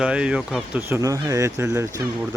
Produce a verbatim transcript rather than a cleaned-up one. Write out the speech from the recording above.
Yok hafta sonu E Y T'ler için burada.